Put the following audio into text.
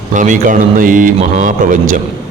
നാം ഈ കാണുന്ന ഈ മഹാപ്രപഞ്ചം.